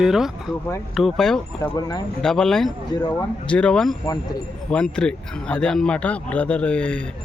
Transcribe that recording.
0 25 25 99 99 01 01 13. 13. అదే అన్నమాట బ్రదర్.